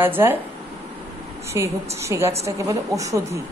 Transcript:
যায়, সেই হচ্ছে সেই গাছটাকে বলে ওষধি।